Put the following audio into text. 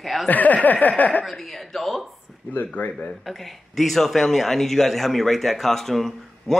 Okay, I was thinking for the adults. You look great, babe. Okay. DSO family, I need you guys to help me rate that costume. 1